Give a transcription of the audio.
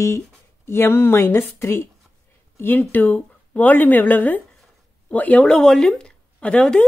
M minus 3 into volume எவ்வளவு, எவ்வளோ volume, அதாவது.